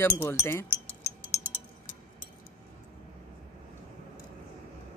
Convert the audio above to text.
हम खोलते हैं।